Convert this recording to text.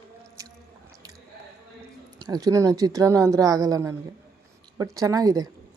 Actually ನಾನು ಚಿತ್ರಾನ್ನ ಅಂದರೆ ಆಗಲ್ಲ ನನಗೆ, ಬಟ್ ಚೆನ್ನಾಗಿದೆ.